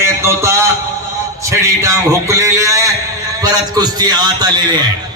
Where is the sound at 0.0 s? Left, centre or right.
Centre.